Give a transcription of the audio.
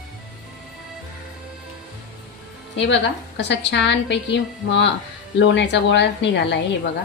हे बघा कसा छानपैकी लोण्याचा गोळा निघाला आहे. हे बघा.